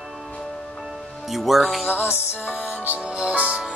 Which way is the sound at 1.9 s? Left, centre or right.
Left.